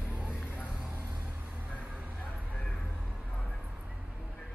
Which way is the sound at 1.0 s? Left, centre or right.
Right.